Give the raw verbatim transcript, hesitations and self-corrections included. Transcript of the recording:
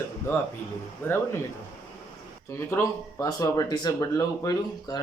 તો દવા પી લેવી, બરાબર ને મિત્રો? તો મિત્રો, પાછું આપણે ટી શર્ટ બદલાવવું પડ્યું કારણ.